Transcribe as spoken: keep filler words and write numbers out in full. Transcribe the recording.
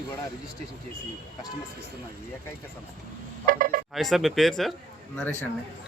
కూడా రిజిస్ట్రేషన్ చేసి కస్టమర్స్కి ఇస్తున్న ఏకైక సంస్థ భారతదేశ. హాయ్ సార్, మీ పేరు సార్? నరేష్ అండి.